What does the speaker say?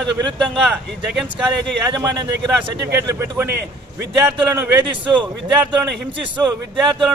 విరుద్ధంగా ఈ జగన్స్ కాలేజీ యాజమాన్యం దగ్గర సర్టిఫికేట్లు పెట్టుకుని విద్యార్థులను వేధిస్తూ, విద్యార్థులను హింసిస్తూ, విద్యార్థులను.